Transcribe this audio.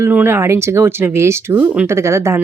నూనె ఆడించగా వచ్చిన వేస్ట్ ఉంటది కదా, దాన్ని.